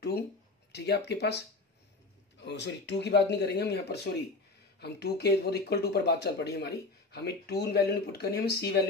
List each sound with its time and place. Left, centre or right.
0.7 s speech: left
2.4 s speech: left